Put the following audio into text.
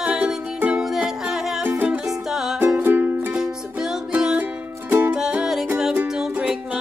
Darling, you know that I have from the start. So build me up, buttercup, don't break my